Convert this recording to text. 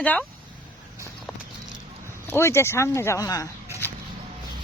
যাও, ওই যে সামনে যাও না।